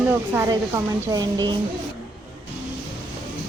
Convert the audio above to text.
ఒకసారి అయితే కామెంట్ చేయండి.